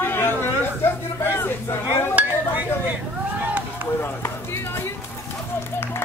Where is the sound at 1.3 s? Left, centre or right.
Left.